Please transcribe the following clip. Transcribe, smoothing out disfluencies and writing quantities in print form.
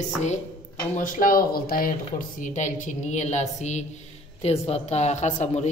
ও মশলা হকলতা add করছি, ডালচিনি, এলাচি, তেজপাতা, কাঁচামরিচ।